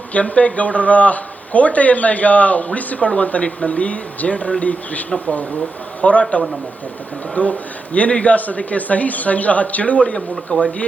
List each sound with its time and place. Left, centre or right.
0.1 s a man's voice: left
10.2 s speech: left